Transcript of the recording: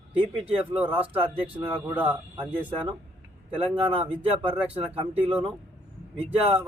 టీపీటీఎఫ్లో రాష్ట్ర అధ్యక్షునిగా కూడా పనిచేశాను. తెలంగాణ విద్యా పరిరక్షణ కమిటీలోను విద్యా